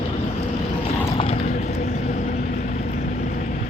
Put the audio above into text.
(no speech)